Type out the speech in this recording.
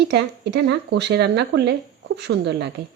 এটা না কষে রান্না করলে খুব সুন্দর লাগে।